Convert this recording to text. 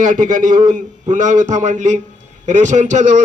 या ठिकाणी येऊन पुन्हा व्यथा मांडली. रेशनच्या जवळ.